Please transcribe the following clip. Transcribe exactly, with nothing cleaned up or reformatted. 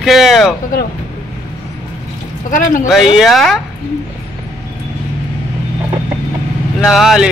पकड़ो पकड़ो भैया नहा ले।